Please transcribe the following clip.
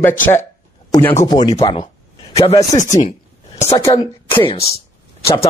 Bɛkyɛ Onyankopɔn nipa no. Hwɛ verse 16, Second Kings chapter.